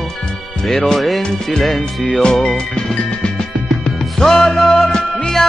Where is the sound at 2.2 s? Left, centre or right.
Centre.